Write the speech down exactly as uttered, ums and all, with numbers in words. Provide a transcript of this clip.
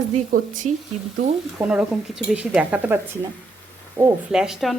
দিয়ে করছি, কিন্তু কোনো রকম কিছু বেশি দেখাতে পারছি না। ও ফ্ল্যাশটা।